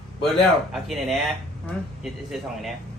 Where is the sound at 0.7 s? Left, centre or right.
Centre.